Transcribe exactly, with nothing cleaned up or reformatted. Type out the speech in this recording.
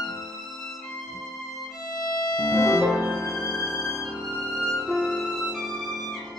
(no speech)